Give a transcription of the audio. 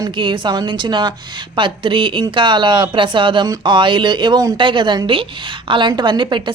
దానికి సంబంధించిన పత్రి, ఇంకా అలా ప్రసాదం, ఆయిల్ ఏవో ఉంటాయి కదండి, అలాంటివన్నీ పెట్టేసి.